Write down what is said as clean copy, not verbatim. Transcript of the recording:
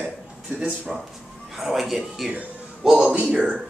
To this rung? How do I get here? Well, a leader